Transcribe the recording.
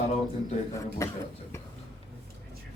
তারাও কিন্তু এখানে বসে আছেন।